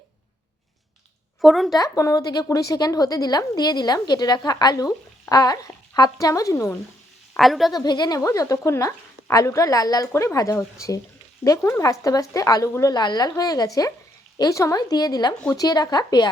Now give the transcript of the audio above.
ফোড়নটা 15 থেকে 20 সেকেন্ড হতে দিলাম। দিয়ে দিলাম কেটে রাখা আলু আর হাফ চামচ নুন। আলুটাকে ভেজে নেব যতক্ষণ না আলুটা লাল লাল করে ভাজা হচ্ছে। দেখুন, ভাজতে ভাজতে আলুগুলো লাল লাল হয়ে গেছে। এই সময় দিয়ে দিলাম কুচিয়ে রাখা পেঁয়াজ।